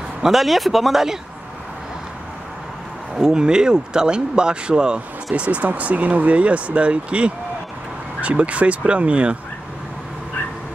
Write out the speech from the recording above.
Manda a linha, filho, pode mandar a linha. O meu tá lá embaixo, lá, ó. Não sei se vocês estão conseguindo ver aí, ó. Esse daí aqui. Tiba que fez pra mim, ó.